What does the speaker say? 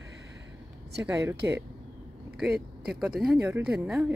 제가 이렇게 꽤 됐거든요. 한 열흘 됐나?